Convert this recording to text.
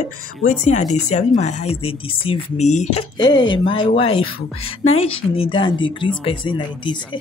Wetin I dey see, abi my eyes dey deceive me? Hey, my wife, na she kneel down dey greet person like this.